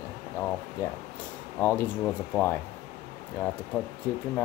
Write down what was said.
Oh, yeah. All these rules apply. You have to keep your